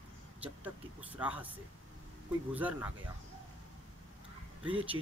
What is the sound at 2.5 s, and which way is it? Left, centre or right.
Speech, centre.